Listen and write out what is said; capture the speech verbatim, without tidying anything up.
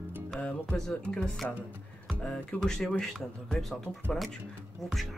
Uh, uma coisa engraçada, uh, que eu gostei bastante, ok pessoal? Estão preparados? Vou pescar.